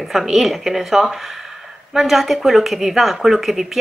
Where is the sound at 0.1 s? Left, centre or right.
Centre.